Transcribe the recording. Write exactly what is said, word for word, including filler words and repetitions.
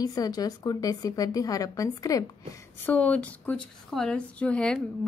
Researchers could decipher the Harappan script. So कुछ scholars जो है।